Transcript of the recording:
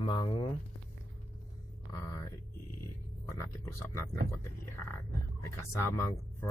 Natin, close up natin ng konti. Yan. May kasamang.